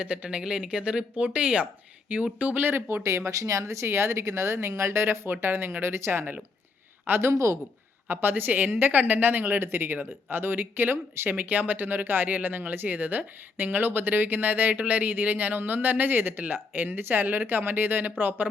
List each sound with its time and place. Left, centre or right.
0.0 s speech: right
2.9 s speech: right
3.8 s speech: right
5.3 s a woman's voice: right
7.1 s speech: right
7.3 s speech: right
8.0 s a woman's voice: right
10.9 s speech: right
11.3 s a woman's voice: right